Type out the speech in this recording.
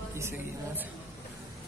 Y seguimos.